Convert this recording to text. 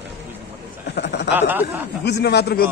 बुझ्नु मात्रै चाहेको। बुझ्न मात्र।